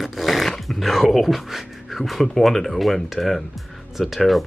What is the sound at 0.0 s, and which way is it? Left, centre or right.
Speech, centre.